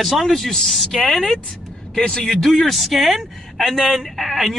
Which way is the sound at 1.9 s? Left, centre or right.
Left.